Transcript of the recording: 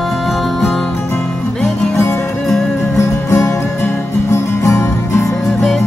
目に映る。